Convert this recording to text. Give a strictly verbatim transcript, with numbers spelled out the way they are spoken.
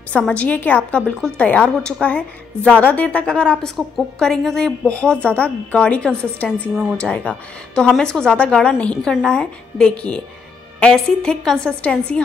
समझिए कि आपका बिल्कुल तैयार हो चुका है। ज़्यादा देर तक अगर आप इसको कुक करेंगे तो ये बहुत ज़्यादा गाढ़ी कंसिस्टेंसी में हो जाएगा, तो हमें इसको ज़्यादा गाढ़ा नहीं करना है। देखिए ऐसी थिक कंसिस्टेंसी।